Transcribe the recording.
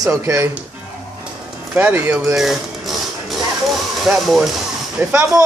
It's okay. Fatty over there. Fat boy. Fat boy. Hey, fat boy!